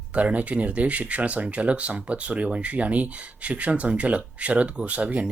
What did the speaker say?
करण्याचे निर्देश शिक्षण संचालक संपत सूर्यवंशी आणि शिक्षण संचालक शरद गोसावी यांनी.